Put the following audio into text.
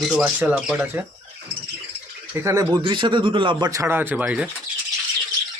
দুটো বাচ্চা লাভবার্ড আছে এখানে। বদ্রির সাথে দুটো লাভবার্ড ছাড়া আছে বাইরে।